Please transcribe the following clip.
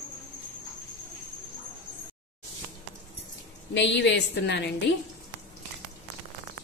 నెయ్యి వేస్తున్నానండి.